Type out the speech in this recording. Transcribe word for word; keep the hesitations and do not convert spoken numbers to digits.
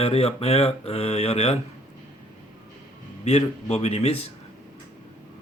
Ayarı yapmaya e, yarayan bir bobinimiz.